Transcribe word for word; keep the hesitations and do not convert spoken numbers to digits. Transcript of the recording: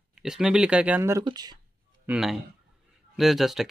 इसमें भी लिखा है क्या अंदर कुछ? नहीं, this just.